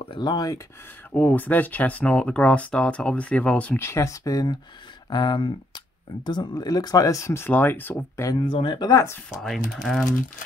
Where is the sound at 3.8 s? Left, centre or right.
Left.